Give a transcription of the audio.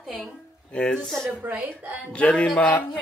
Thing to celebrate. And Jelima.